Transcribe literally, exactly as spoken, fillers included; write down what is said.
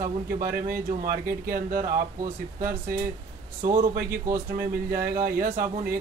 साबुन के बारे में, जो मार्केट के अंदर आपको सत्तर से सौ रुपए की कॉस्ट में मिल जाएगा। यह साबुन एक।